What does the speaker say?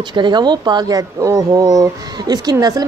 करेगा। वो पा गया। ओहो, इसकी नस्ल।